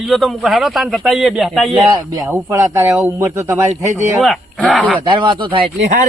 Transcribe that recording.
ગયો તો મુકો હેડો તાન જતા આઈએ, બેસતા આઈએ. એટલે બેહવું પડે અત્યારે, હવે ઉંમર તો તમારી થઈ જઈ. હોવે. જેટલી વધારે વાતો થાય એટલી સારી.